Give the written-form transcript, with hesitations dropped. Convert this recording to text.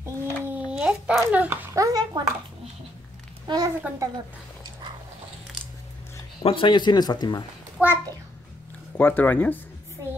Y esta no sé cuántas. No las he contado todas. ¿Cuántos años tienes, Fátima? 4. ¿4 años? Sí.